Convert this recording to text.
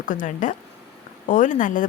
കൊടുക്കുന്നുണ്ട്. ഓയിൽ നല്ലത്.